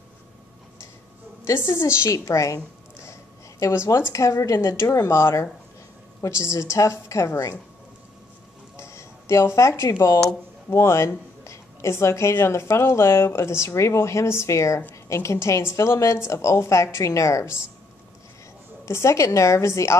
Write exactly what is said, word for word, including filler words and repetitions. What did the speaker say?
This is a sheep brain. It was once covered in the dura mater, which is a tough covering. The olfactory bulb, one, is located on the frontal lobe of the cerebral hemisphere and contains filaments of olfactory nerves. The second nerve is the